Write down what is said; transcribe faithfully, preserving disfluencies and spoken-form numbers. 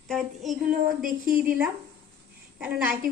তো এগুলো দেখিয়ে দিলাম, কেন নাইটি।